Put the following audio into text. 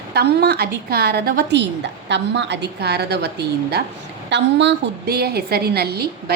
ತಮ್ಮ ಅಧಿಕಾರದ ವತಿಯಿಂದ ತಮ್ಮ ಹುದ್ದೆಯ ಹೆಸರಿನಲ್ಲಿ.